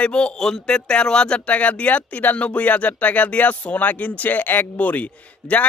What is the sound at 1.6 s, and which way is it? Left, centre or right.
Speech, left.